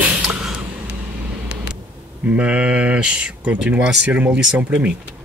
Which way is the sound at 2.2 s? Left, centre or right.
Right.